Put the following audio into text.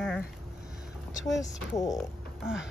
Twist, pull.